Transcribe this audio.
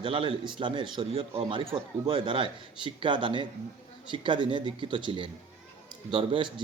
জালাল ইসলামের শরীয়ত ও মারিফত উভয় দ্বারায় শিক্ষাদানে দীক্ষিত ছিলেন। দরবেশ।